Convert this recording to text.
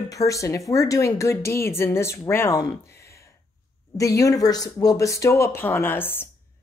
Person, if we're doing good deeds in this realm, the universe will bestow upon us.